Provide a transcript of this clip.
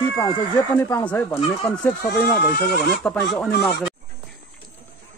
पाउँछ, जे पनि पाउँछ है भन्ने कन्सेप्ट सबैमा भइसक्यो भने तपाईँको अनि मार्केट।